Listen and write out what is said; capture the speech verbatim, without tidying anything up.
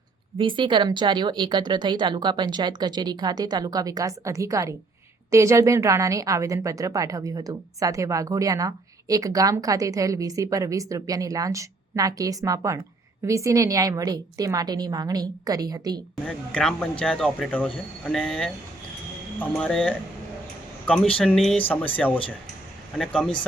VC કર્મચારીઓ એકત્ર થઈ તાલુકા પંચાયત કચેરી ખાતે તાલુકા વિકાસ અધિકારી તેજલબેન રાણાને આવેદનપત્ર પાઠવ્યું હતું. સાથે વાઘોડિયાના એક ગામ ખાતે થયેલ વીસી પર વીસ રૂપિયાની લાંચના કેસમાં પણ વીસીને ન્યાય મળે તે માટેની માંગણી કરી હતી. અમે ગ્રામ પંચાયત ઓપરેટરો છે અને અમારે કમિશનની સમસ્યાઓ છે અને કમિશન.